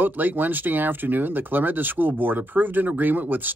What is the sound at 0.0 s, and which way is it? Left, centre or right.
Speech, right.